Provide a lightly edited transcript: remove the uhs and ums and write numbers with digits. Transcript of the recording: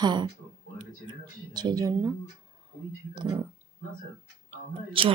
হ্যাঁ, সেই জন্য তো। চলো।